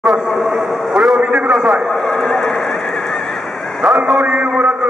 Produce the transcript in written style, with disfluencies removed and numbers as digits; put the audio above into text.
ます。これを見てください。何の理由もなく。